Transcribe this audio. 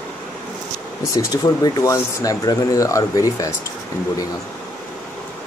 The 64-bit ones Snapdragon are very fast in booting up.